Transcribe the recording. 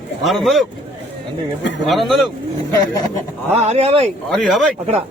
600, 600. 650. 650. అక్కడ.